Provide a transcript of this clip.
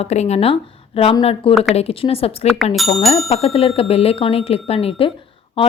பார்க்குறீங்கன்னா ராம்நாட் கூரைக்கடை கிச்சனை சப்ஸ்கிரைப் பண்ணிக்கோங்க. பக்கத்தில் இருக்க பெல் ஐக்கானையும் கிளிக் பண்ணிவிட்டு ஆல்.